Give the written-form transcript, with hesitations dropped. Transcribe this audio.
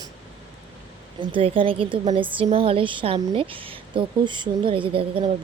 তো এখানে কিন্তু মানে শ্রীমা হলের সামনে, তো খুব সুন্দর। এই যে দেখো এখানে আবার।